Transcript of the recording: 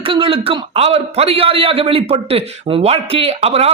நெருக்கங்களுக்கும் அவர் பரிகாரியாக வெளிப்பட்டு உன் வாழ்க்கையை அவர்.